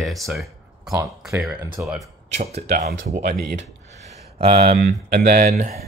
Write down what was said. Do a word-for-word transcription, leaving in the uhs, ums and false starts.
So can't clear it until I've chopped it down to what I need. Um, and then